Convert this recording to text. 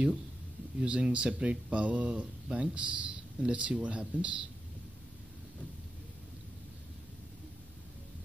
Using separate power banks, and let's see what happens.